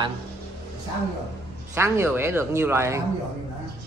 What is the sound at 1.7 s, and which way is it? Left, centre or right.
Speech, centre.